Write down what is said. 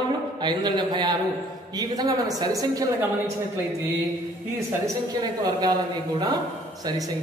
576. ఈ విధంగా మన సరి సంఖ్యలను గమనించినట్లయితే ఈ సరి సంఖ్యల యొక్క వర్గాలన్నీ కూడా సరి సంఖ్య.